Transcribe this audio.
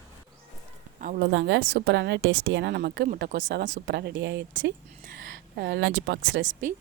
அவ்வளோதாங்க, சூப்பரான டேஸ்டியான நமக்கு முட்டைக்கோஸ் சாதம் சூப்பராக ரெடி ஆயிடுச்சு. Lunch box recipe.